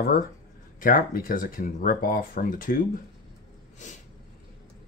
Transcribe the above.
Cover cap because it can rip off from the tube.